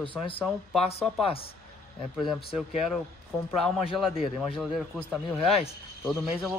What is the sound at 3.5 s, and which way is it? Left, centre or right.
A man's voice, centre.